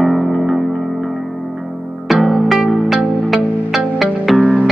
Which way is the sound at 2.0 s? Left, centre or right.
Centre.